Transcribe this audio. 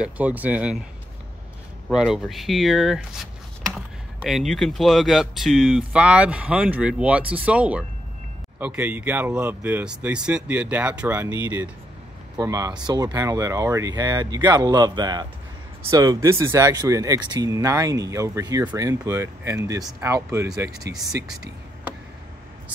That plugs in right over here, and you can plug up to 500 watts of solar. Okay, you gotta love this. They sent the adapter I needed for my solar panel that I already had. You gotta love that. So this is actually an XT90 over here for input, and this output is XT60.